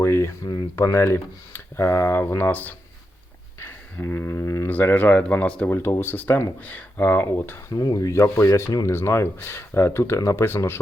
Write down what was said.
Панелі в нас заряджає 12-вольтову систему. От. Ну, я поясню, не знаю. Тут написано, що